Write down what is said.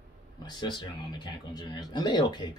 My sister-in-law, mechanical engineers, and they okay.